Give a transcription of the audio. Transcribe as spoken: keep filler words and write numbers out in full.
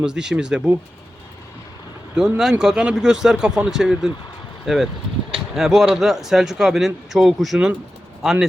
Dişimiz de bu. Dön lan kakanı bir göster, kafanı çevirdin. Evet. E, bu arada Selçuk abinin çoğu kuşunun annesi.